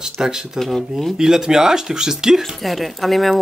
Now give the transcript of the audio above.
Tak się to robi. Ile ty miałaś tych wszystkich? 4, ale ja miałam.